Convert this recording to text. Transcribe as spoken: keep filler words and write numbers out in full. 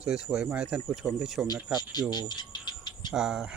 สวยๆมาให้ท่านผู้ชมได้ชมนะครับ อยู่ อ่า